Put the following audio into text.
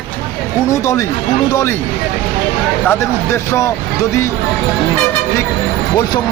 কোনো দলই তাদের উদ্দেশ্য যদি ঠিক বৈষম্য।